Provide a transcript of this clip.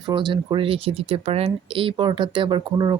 Frozen করে রেখে দিতে পারেন। এই পরোটাতে আবার কোনো